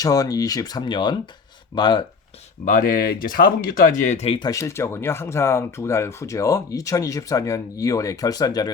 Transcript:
2023년 말에 이제 4분기까지의 데이터 실적은요, 항상 2달 후죠. 2024년 2월에 결산자료.